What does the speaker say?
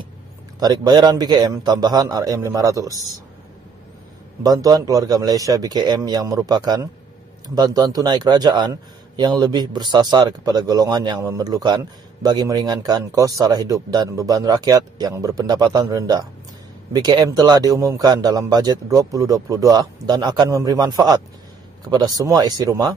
Tarikh bayaran BKM tambahan RM500. Bantuan Keluarga Malaysia BKM yang merupakan bantuan tunai kerajaan yang lebih bersasar kepada golongan yang memerlukan bagi meringankan kos sara hidup dan beban rakyat yang berpendapatan rendah. BKM telah diumumkan dalam bajet 2022 dan akan memberi manfaat kepada semua isi rumah.